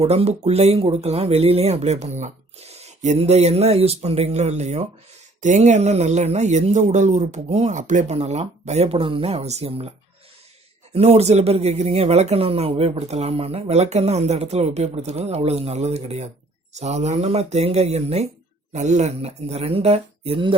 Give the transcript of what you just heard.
உடம்புக்குள்ளேயும் கொடுக்கலாம், வெளியிலையும் அப்ளை பண்ணலாம். எந்த எண்ணெய் யூஸ் பண்ணுறீங்களோ இல்லையோ, தேங்காய் எண்ணெய் நல்லெண்ணெய் எந்த உடல் உறுப்புக்கும் அப்ளை பண்ணலாம், பயப்படணும்னு அவசியம் இல்லை. இன்னும் ஒரு சில பேர் கேட்குறீங்க, விளக்கெண்ணெய் நான் உபயோகப்படுத்தலாமான்னு. விளக்கெண்ணெய் அந்த இடத்துல உபயோகப்படுத்துறது அவ்வளோ நல்லது கிடையாது. சாதாரணமாக தேங்காய் எண்ணெய், நல்லெண்ணெய், இந்த ரெண்டை எந்த